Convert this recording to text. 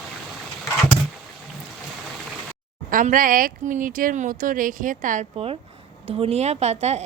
আমরা 1 মিনিটের মতো রেখে তারপর ধনিয়া পাতা।